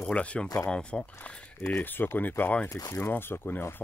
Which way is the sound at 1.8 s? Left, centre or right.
Left.